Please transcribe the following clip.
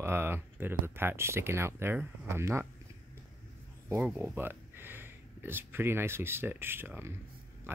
Bit of the patch sticking out there. Not horrible, but it's pretty nicely stitched. I